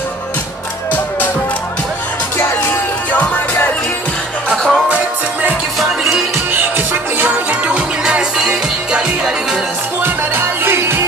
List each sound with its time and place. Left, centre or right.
3.1 s music: left
4.5 s music: centre
4.8 s music: right
5.8 s music: centre
6.3 s music: right
7.6 s music: centre
10.0 s music: right